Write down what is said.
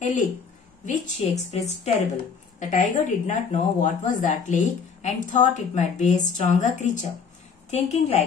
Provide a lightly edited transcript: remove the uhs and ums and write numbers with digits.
A leak, which he expressed terrible. The tiger did not know what was that leak and thought it might be a stronger creature. Thinking like